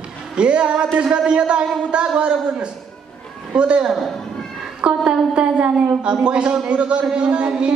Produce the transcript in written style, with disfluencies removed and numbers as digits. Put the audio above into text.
ए आमा, त्यसो भए त यता होइन उता गएर बुझ्नुहोस्, उतै आमा। कता उता जाने हो? अब पैसाको कुरो गर्ने होला।